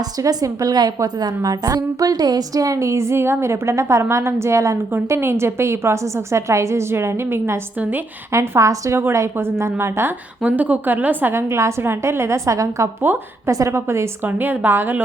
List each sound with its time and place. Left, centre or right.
0.0 s a woman's voice: right
7.8 s speech: right
8.3 s a woman's voice: right
10.4 s a woman's voice: right
13.0 s a woman's voice: right
13.5 s a woman's voice: right
14.3 s speech: right